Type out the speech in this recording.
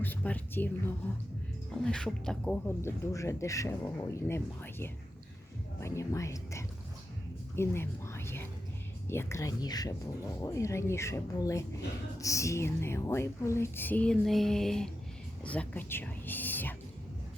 Спортивного, але щоб такого дуже дешевого і немає. Понімаєте? І немає. Як раніше було. Ой, раніше були ціни, ой, були ціни. Закачайся.